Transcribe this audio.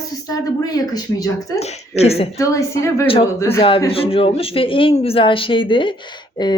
Süsler de buraya yakışmayacaktı. Kesin. Dolayısıyla böyle oldu. Çok güzel bir düşünce olmuş ve en güzel şey de